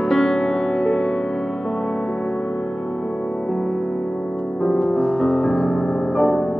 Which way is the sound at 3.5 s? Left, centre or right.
Centre.